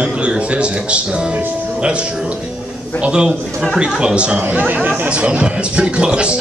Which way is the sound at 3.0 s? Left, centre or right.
Centre.